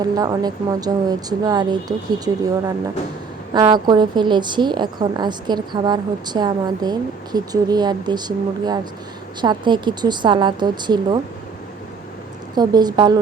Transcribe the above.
অনেক মজা হয়েছিল। আর এই তো খিচুড়িও রান্না করে ফেলেছি। এখন আজকের খাবার হচ্ছে আমাদের খিচুড়ি আর দেশি মুরগি, আর সাথে কিছু সালাদও ছিল। তো বেশ ভালো।